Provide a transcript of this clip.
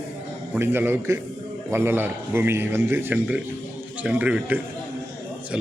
முடிந்த அளவுக்கு வள்ளலார் பூமியை வந்து சென்று விட்டு.